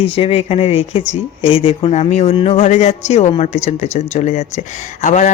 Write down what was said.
হিসেবে এখানে রেখেছি। এই দেখুন, আমি অন্য ঘরে যাচ্ছি, ও আমার পেছন পেছন চলে যাচ্ছে। আবার।